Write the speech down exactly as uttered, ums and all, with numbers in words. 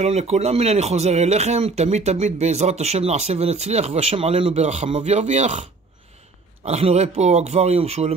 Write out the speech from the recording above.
שלום לכולם, הנה אני חוזר אליכם, תמיד תמיד בעזרת השם נעשה ונצליח, והשם עלינו ברחמיו ירוויח. אנחנו נראה פה אקווריום שהוא.